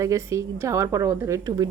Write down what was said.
গেছি, যাওয়ার পরে ওদের একটু।